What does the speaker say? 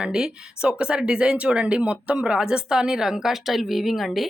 అండి. సో ఒక్కసారి డిజైన్ చూడండి, మొత్తం రాజస్థానీ రంకా స్టైల్ వీవింగ్ అండి.